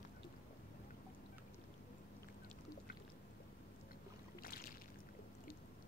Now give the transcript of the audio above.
(no speech)